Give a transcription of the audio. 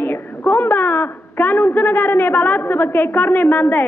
Cumpà, ccà nun se ne cadono 'e palazze pecché 'e corna 'e mantengono.